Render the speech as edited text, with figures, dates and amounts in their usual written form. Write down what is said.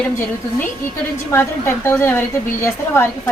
జరుగుతుంది. ఇక్కడ నుంచి మాత్రం 10,000 ఎవరైతే బిల్ చేస్తారో వారికి.